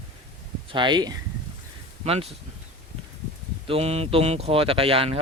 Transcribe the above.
ใช้ มัน ตรงคอจักรยานครับ